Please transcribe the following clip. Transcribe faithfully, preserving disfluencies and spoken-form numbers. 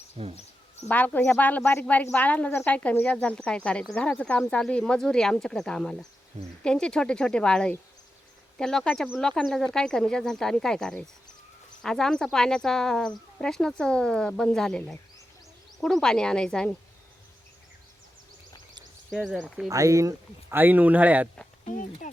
हं. बाळ ह्या बाल बारीक बारीक बाळांना जर काय कमी जास्त झालं तर काय करायचं? घराचं काम चालू आहे, मजूर आहे आमच्याकडे कामाला, त्यांचे छोटे छोटे बाळ आहे. त्या लोकांच्या लोकांना जर काही कमी जास्त झालं तर आम्ही काय करायचं? आज आमचा पाण्याचा प्रश्नच अं, बंद झालेला आहे. कुठून पाणी आणायचं आम्ही? ऐन ऐन उन्हाळ्यात.